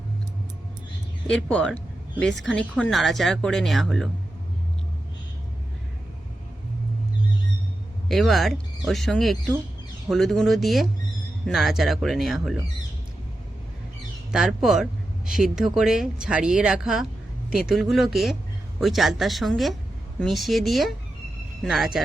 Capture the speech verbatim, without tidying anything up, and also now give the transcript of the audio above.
এরপর বেশ খানিকক্ষণ নাড়াচাড়া করে নেওয়া হলো। এবার ওর সঙ্গে একটু হলুদ গুঁড়ো দিয়ে নাড়াচাড়া করে নেওয়া হলো। তারপর সিদ্ধ করে ছাড়িয়ে রাখা তেঁতুলগুলোকে ওই চালতার সঙ্গে মিশিয়ে দিয়ে নাড়াচাড়া।